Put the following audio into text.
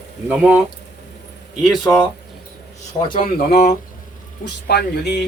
নম এষ সচন্দন পুষ্পাঞ্জলি।